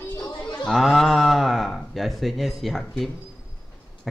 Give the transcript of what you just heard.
Ah, biasanya si Hakim.